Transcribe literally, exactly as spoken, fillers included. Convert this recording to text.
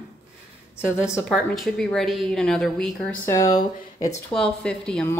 So this apartment should be ready in another week or so. It's twelve fifty a month.